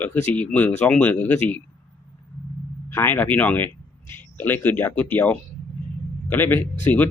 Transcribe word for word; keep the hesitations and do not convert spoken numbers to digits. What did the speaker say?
ก็คือสิอีกมื้อสองมื้อก็คือสิ หายล่ะพี่น้องเอ้ย ก็เลยคิดอยากก๋วยเตี๋ยว ก็เลยไปซื้อก๋วย